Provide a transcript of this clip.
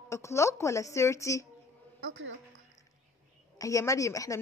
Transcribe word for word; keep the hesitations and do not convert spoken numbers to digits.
O'clock ولا thirty؟ O'clock. هي مريم، إحنا.